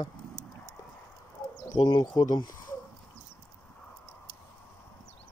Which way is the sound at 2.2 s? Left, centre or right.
Left.